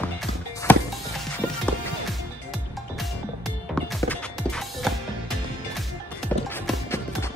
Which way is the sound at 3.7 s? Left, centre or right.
Centre.